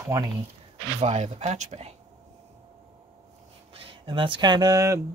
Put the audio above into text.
20 via the Patchbay. And that's kind of